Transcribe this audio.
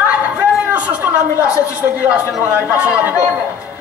Δεν είναι σωστό να μιλάς έτσι στον κύριο αστυνομικό.